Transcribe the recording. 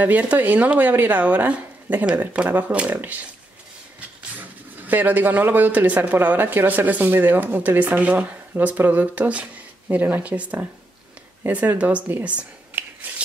Abierto y no lo voy a abrir ahora. Déjenme ver, por abajo lo voy a abrir. Pero digo, no lo voy a utilizar por ahora. Quiero hacerles un video utilizando los productos. Miren, aquí está. Es el 210.